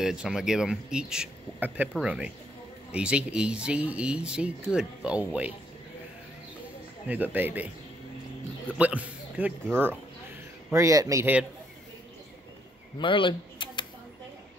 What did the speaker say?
So I'm going to give them each a pepperoni. Easy, easy, easy. Good boy. There you go, baby. Well, good girl. Where you at, meathead? Merlin.